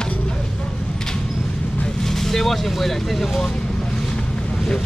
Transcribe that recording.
这我先买来，这是我。